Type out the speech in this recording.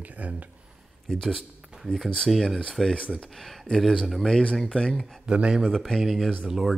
And you can see in his face that it is an amazing thing. The name of the painting is The Lord.